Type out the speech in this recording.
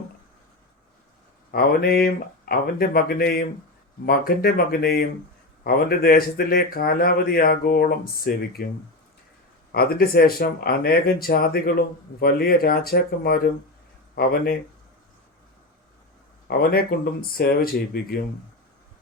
അവനെയും അവന്റെ മകനെയും മകന്റെ മകനെയും അവന്റെ ദേശത്തിലെ കാലാവധിയാകുവോളം സേവിക്കും. അതിന്റെ ശേഷം അനേകം ജാതികളും വലിയ രാജാക്കന്മാരും അവനെക്കൊണ്ടും സേവ ചെയ്യിപ്പിക്കും.